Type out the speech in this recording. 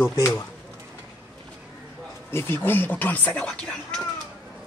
Pewa. Ni vigumu kutoa msaada kwa kila mtu.